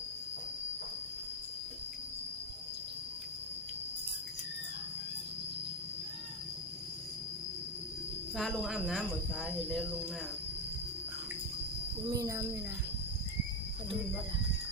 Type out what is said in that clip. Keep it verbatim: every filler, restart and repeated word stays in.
ฟ้าลงอาบน้ำหมดฟ้าเห็นแล้วลงน้ บ่มีน้ำอยู่นะ มาดูบ่ล่ะ